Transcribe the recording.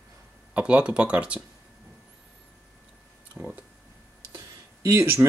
оплату по карте. Вот. И жмем.